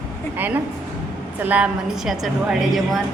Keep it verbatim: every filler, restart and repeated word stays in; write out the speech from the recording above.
आहे ना. चला, मनीषाचं डोहाळे जेवण.